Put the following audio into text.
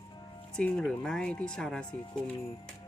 จริงหรือไม่ที่ชาวราศีกุมภ์